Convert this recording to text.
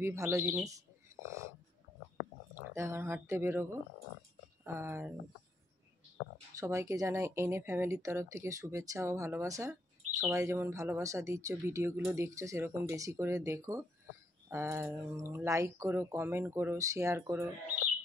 ভালো জিনিস। এখন হাঁটতে বেরোবো। আর সবাইকে জানাই এনে ফ্যামিলির তরফ থেকে শুভেচ্ছা ও ভালোবাসা। সবাই যেমন ভালোবাসা দিচ্ছ, ভিডিওগুলো দেখছো, সেরকম বেশি করে দেখো আর লাইক করো, কমেন্ট করো, শেয়ার করো।